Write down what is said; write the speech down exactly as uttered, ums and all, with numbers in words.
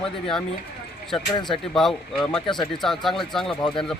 मध्ये बी आम्ही शेतकऱ्यांसाठी भाव अ, मक्यासाठी चा चांगला चांगला भाव देण्याचा.